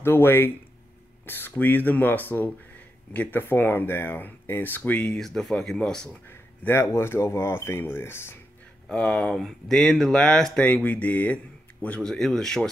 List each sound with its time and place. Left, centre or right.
0.0 s speech: left
5.0 s speech: centre
6.2 s speech: left
8.8 s speech: centre
10.7 s speech: centre
12.0 s speech: centre